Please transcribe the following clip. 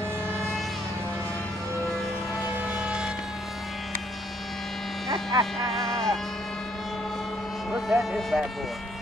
Look at this bad boy.